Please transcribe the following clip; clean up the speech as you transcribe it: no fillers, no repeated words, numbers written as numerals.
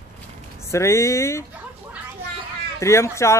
3 ត្រៀមខ្យល់។